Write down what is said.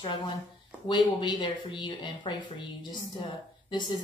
Struggling, we will be there for you and pray for you. Just this is.